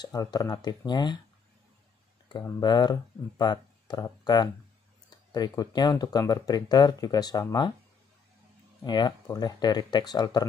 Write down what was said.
Alternatifnya gambar 4, terapkan. Berikutnya untuk gambar printer juga sama ya, boleh dari teks alternatif.